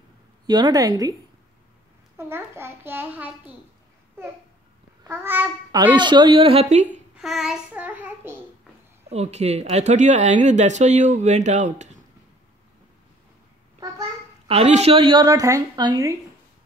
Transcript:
You are not angry? I'm not angry, I'm happy. Papa, Are you sure you are happy? I'm so happy. Okay, I thought you were angry, that's why you went out. Papa, Are you sure you are not angry?